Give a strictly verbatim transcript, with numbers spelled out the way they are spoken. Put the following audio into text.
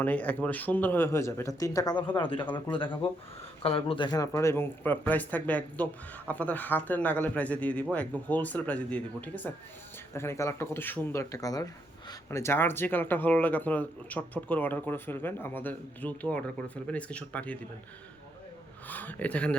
মানে একেবারে সুন্দরভাবে হয়ে যাবে। এটা তিনটা কালার হবে, আর দুইটা কালার খুলে দেখাবো। কালারগুলো দেখেন আপনারা, এবং প্রাইস থাকবে একদম আপনাদের হাতের নাগালে প্রাইসে দিয়ে দিব, একদম হোলসেল প্রাইসে দিয়ে দিব, ঠিক আছে? দেখেন এই কালারটা কত সুন্দর একটা কালার, মানে যার যে কালারটা ভালো লাগে আপনারা ছটফট করে অর্ডার করে ফেলবেন, আমাদের দ্রুত অর্ডার করে ফেলবেন, স্ক্রিনশট পাঠিয়ে দিবেন। এই দেখেন।